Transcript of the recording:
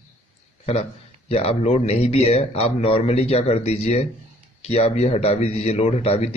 है ना। या आप लोड नहीं भी है, आप नॉर्मली क्या कर दीजिए कि आप ये हटा भी दीजिए, लोड हटा भी।